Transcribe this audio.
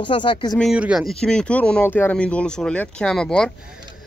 98 ming yurgan, 2004, 16,5 ming dollar so'ralyapti, kami bor.